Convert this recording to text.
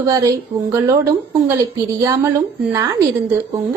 வரை உங்களோடும் உங்களை பிரியாமலும் நான் இருந்து உங்கள்.